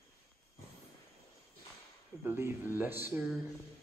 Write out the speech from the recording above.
I believe, lesser